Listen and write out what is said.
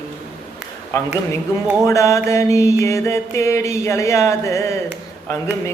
அங்கும் இங்கும் ஓடாத, நீ எதை தேடி அலையாத, அங்கும்.